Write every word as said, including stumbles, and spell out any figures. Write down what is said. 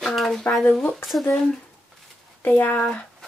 And by the looks of them, they are